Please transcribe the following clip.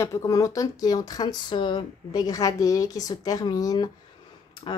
Un peu comme un automne qui est en train de se dégrader, qui se termine.